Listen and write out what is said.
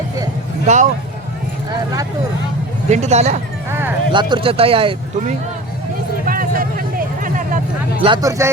गाव? लातूर. दिंडीत आल्या? लातूरच्या ताई आहेत. तुम्ही? बाळासाहेब हंडे, राहणार लातूर. लातूरच्या.